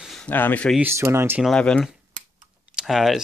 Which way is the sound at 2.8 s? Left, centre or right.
Centre.